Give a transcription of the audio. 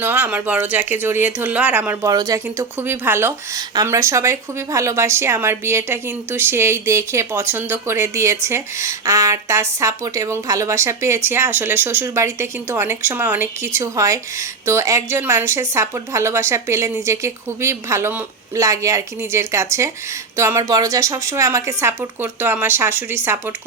আমার বড় জাকে জড়িয়ে ধরলো। আর আমার বড় যা কিন্তু খুবই ভালো, আমরা সবাই খুবই ভালোবাসি। আমার বিয়েটা কিন্তু সেই দেখে পছন্দ করে দিয়েছে, আর তার সাপোর্ট এবং ভালোবাসা পেয়েছি। আসলে শ্বশুর বাড়িতে কিন্তু অনেক সময় অনেক কিছু হয়, তো একজন মানুষের সাপোর্ট ভালোবাসা পেলে নিজেকে খুবই ভালো লাগে আর কি নিজের কাছে। তো আমার বড় যা সবসময় আমাকে সাপোর্ট করতো, আমার শাশুড়ি সাপোর্ট।